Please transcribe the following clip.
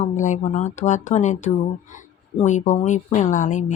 လိုက်ပေါ့နော်သူကသူ့နဲ့သူငွေပုံလေးပွင့်လာလိမ့်မယ်။